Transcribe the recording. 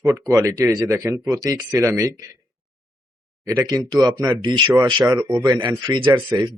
কোয়ালিটির। এই যে দেখেন প্রতীক সিরামিক, এটা কিন্তু আপনার dish washer, oven and freezer safe.